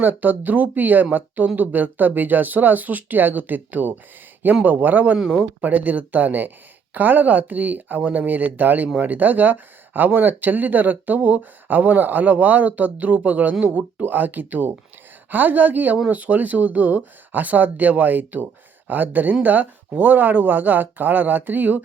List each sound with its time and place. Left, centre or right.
0.0 s speech: right